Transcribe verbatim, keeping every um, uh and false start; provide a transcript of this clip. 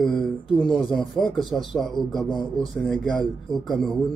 Tous nos enfants, que ce soit au Gabon, au Sénégal, au Cameroun.